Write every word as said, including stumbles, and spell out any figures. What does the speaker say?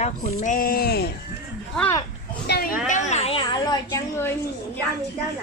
คุณแม่ พ่อจะมีเจ้าไหนอ่ะอร่อยจังเลยหมูเนี่ย เจ้านี้เจ้าไหน